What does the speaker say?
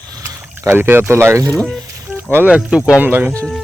কালকে যত লাগিয়েছিল বলে একটু কম লাগিয়েছে।